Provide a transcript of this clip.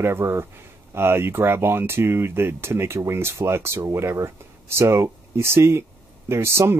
Whatever you grab onto to make your wings flex or whatever. So you see there's some